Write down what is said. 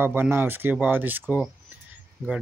बना उसके बाद इसको।